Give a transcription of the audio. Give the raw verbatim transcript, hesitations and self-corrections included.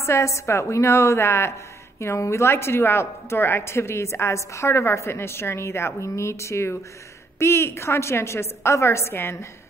But we know that, you know, when we like to do outdoor activities as part of our fitness journey, that we need to be conscientious of our skin.